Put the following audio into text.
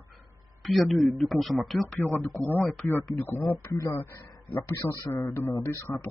Plus il y a de consommateurs, plus il y aura de courant, et plus il y a de courant, plus la puissance demandée sera importante.